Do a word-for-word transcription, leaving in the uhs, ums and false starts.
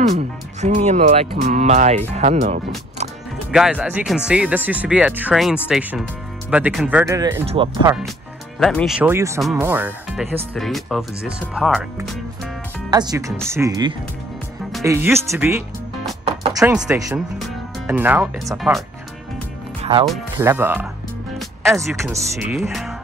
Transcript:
Premium like my Hanok. Guys, as you can see, this used to be a train station, but they converted it into a park. Let me show you some more the history of this park. As you can see, it used to be a train station, and now it's a park. How clever. As you can see,